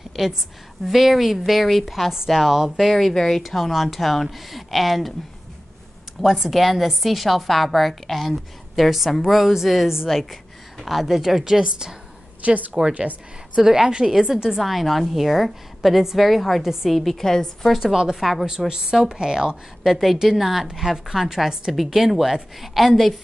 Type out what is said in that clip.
It's very, very pastel, very, very tone on tone. And once again, the seashell fabric, and there's some roses like that are just gorgeous. So there actually is a design on here, but it's very hard to see because first of all, the fabrics were so pale that they did not have contrast to begin with, and they